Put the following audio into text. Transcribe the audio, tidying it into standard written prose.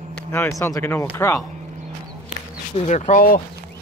Now he sounds like a normal crow. This is our crow.